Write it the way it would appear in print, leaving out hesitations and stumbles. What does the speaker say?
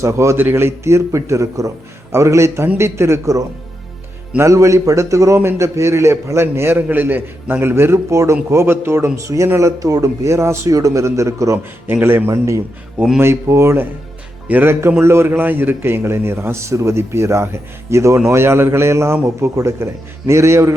சகோதரிகளை தீர்ப்பிட்டிருக்கிறோம், அவர்களை தண்டித்திருக்கிறோம். நல்வழிப்படுத்துகிறோம் என்ற பெயரிலே பல நேரங்களிலே நாங்கள் வெறுப்போடும் கோபத்தோடும் சுயநலத்தோடும் பேராசையோடும் இருந்திருக்கிறோம். எங்களை மன்னியும். உம்மை போல இரக்கமுள்ளவர்களாய் இருக்க எங்களை நீர் ஆசீர்வதிப்பீராக. இதோ நோயாளர்களையெல்லாம் ஒப்பு கொடுக்கிறேன். நீரே அவர்கள்.